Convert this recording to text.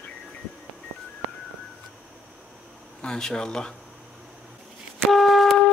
Maashaallah.